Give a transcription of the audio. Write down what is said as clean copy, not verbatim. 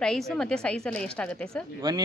Price ಮತ್ತು size ಎಲ್ಲ ಎಷ್ಟಾಗುತ್ತೆ ಸರ್? 1.